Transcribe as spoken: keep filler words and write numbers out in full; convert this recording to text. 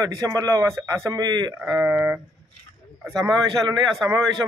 డిసెంబర్లో అసెంబ్లీ సమావేశాలు ఉన్నాయి. ఆ సమావేశం.